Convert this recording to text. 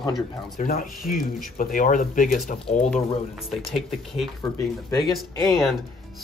100 pounds. They're not huge, but they are the biggest of all the rodents. They take the cake for being the biggest and